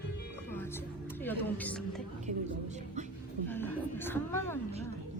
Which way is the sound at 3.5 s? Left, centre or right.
Centre.